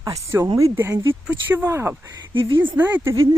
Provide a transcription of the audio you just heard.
А сьомий день відпочивав. І він, знаєте, він